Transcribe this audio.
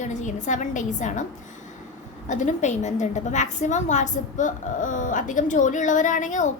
ചെയ്യുന്നത്. 7 ഡേയ്സാണ്, അതിനും പേയ്മെൻറ്റ് ഉണ്ട്. അപ്പോൾ മാക്സിമം വാട്സപ്പ് അധികം ജോലിയുള്ളവരാണെങ്കിൽ.